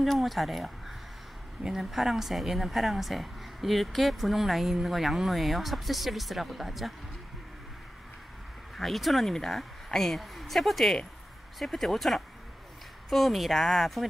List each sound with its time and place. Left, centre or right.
0.0 s a woman's voice: centre
8.7 s a woman's voice: centre